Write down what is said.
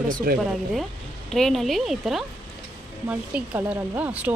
Super ಆಗಿದೆ. ಟ್ರೇನಲ್ಲಿ ಈ ಥರ ಮಲ್ಟಿ ಕಲರ್ ಅಲ್ವಾ, ಸ್ಟೋನ್.